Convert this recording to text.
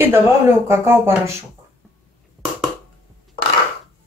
И добавлю какао-порошок.